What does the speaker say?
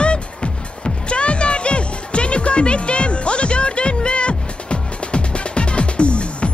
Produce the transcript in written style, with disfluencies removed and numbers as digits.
Chen nerede? Chen'i kaybettim. Onu gördün mü?